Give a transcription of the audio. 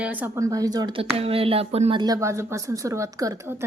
ज्यावेळेस आपण बाही जोडतो त्यावेळेला आपण मधल्या बाजूपासून सुरुवात करतो.